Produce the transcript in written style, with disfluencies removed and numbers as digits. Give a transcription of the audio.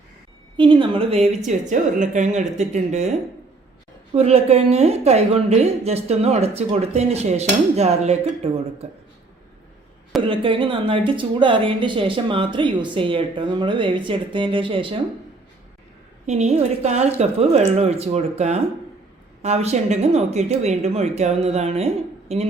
ഇനി നമ്മൾ വേവിച്ച് വെച്ച ഉരുളക്കിഴങ്ങ് എടുത്തിട്ടുണ്ട്. ഉരുളക്കിഴങ്ങ് കൈകൊണ്ട് ജസ്റ്റ് ഒന്ന് ഉടച്ച് കൊടുത്തതിന് ശേഷം ജാറിലേക്ക് ഇട്ട് കൊടുക്കുക. ഉരുളക്കിഴങ്ങ് നന്നായിട്ട് ചൂടാറിയതിന് ശേഷം മാത്രം യൂസ് ചെയ്യുക കേട്ടോ. നമ്മൾ വേവിച്ചെടുത്തതിന്റെ ശേഷം. ഇനി ഒരു 1/4 കപ്പ് വെള്ളം ഒഴിച്ച് കൊടുക്കുക. ആവശ്യമുണ്ടെങ്കിൽ നോക്കിയിട്ട് വീണ്ടും ഒഴിക്കാവുന്നതാണ്. ഇനി